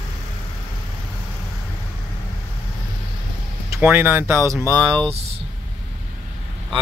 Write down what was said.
29,000 miles.